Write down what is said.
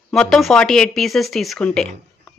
మొత్తం 48 పీసెస్ తీసుకుంటే.